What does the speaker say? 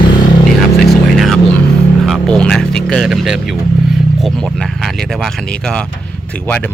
นี่ครับสวยๆนะครับผมฝาโปร่งนะสติ๊กเกอร์เดิมๆอยู่ครบหมดนะเรียกได้ว่าคันนี้ก็ถือว่าเ